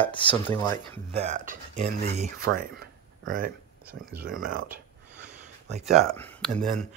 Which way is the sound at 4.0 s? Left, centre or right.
Centre.